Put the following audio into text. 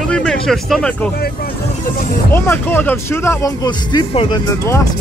Really makes your stomach go. Oh my god, I'm sure that one goes steeper than the last one.